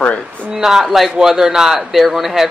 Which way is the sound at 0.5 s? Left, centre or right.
Centre.